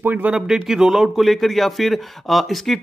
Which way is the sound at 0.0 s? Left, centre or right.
Right.